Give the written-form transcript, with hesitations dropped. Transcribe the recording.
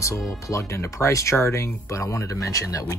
Plugged into PriceCharting, but I wanted to mention that we